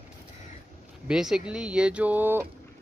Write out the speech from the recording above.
basically ये जो